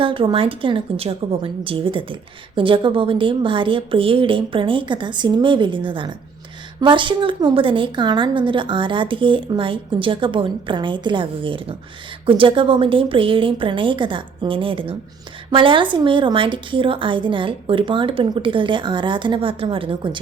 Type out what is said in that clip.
റൊമാൻറ്റിക്കാണ് കുഞ്ചാക്കോ ബോബൻ ജീവിതത്തിൽ. കുഞ്ചാക്കോ ബോബന്റെയും ഭാര്യ പ്രിയയുടെയും പ്രണയകഥ സിനിമയെ വെല്ലുന്നതാണ്. വർഷങ്ങൾക്ക് മുമ്പ് തന്നെ കാണാൻ വന്നൊരു ആരാധികയുമായി കുഞ്ചാക്കോ ബോബൻ പ്രണയത്തിലാകുകയായിരുന്നു. കുഞ്ചാക്കോ ബോബന്റെയും പ്രിയയുടെയും പ്രണയകഥ ഇങ്ങനെയായിരുന്നു. മലയാള സിനിമയിൽ റൊമാൻറ്റിക് ഹീറോ ആയതിനാൽ ഒരുപാട് പെൺകുട്ടികളുടെ ആരാധനപാത്രമായിരുന്നു.